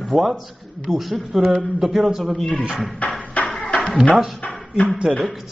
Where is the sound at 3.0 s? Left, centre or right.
Left.